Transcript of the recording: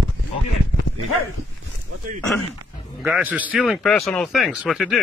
Okay. What are you doing? Guys, you're stealing personal things. What you do?